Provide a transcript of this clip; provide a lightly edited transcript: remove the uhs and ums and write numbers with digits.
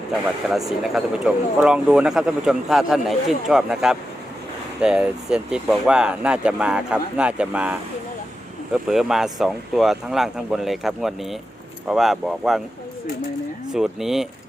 จังหวัดกาฬสินธุ์นะครับท่านผู้ชมก็ลองดูนะครับท่านผู้ชมถ้าท่านไหนชื่นชอบนะครับ แต่เซียนติ๊กบอกว่าน่าจะมาครับน่าจะมา เผลอๆมา 2 ตัวทั้งล่างทั้งบนเลยครับงวดนี้ เพราะว่าบอกว่า สูตรนี้